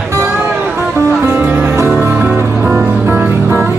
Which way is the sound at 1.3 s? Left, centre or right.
Right.